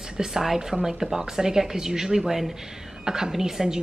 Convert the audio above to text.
To the side from like the box that I get, because usually when a company sends you